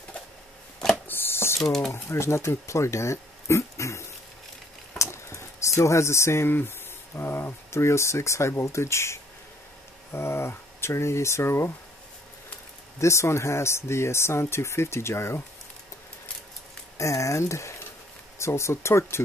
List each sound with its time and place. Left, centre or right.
1.0 s cash register: left
1.6 s speech: centre
1.9 s speech: left
4.9 s a sound: left
7.2 s speech: left
13.0 s speech: left
16.9 s speech: left